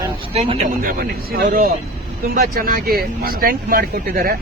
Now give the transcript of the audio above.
Stent ಅವರು ತುಂಬಾ ಚೆನ್ನಾಗಿ ಸ್ಟೆಂಟ್ ಮಾಡಿಕೊಟ್ಟಿದ್ದಾರೆ.